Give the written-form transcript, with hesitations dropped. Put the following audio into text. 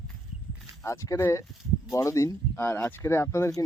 আজকের বড়দিন, আর আজকের আপনাদেরকে।